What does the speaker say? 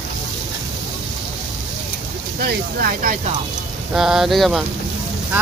这里吃还带走？啊，这个吗？